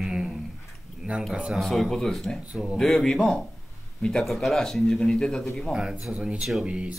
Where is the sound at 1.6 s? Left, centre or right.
Centre.